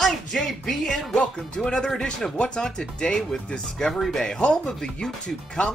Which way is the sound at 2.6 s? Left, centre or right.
Left.